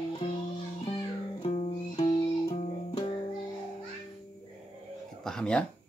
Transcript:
Paham ya?